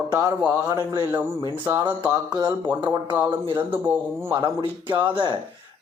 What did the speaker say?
Motor வாகனங்களிலும் மின்சார தாக்குதல் போன்றவற்றாலும் இறந்து போகும் மணமுடிக்காத.